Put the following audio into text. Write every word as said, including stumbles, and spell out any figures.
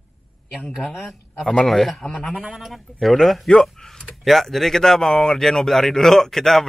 Ya enggak lah. Apa Aman lah ya. Aman, aman, aman, aman. Ya udah, yuk. Ya, jadi kita mau ngerjain mobil Ari dulu. Kita.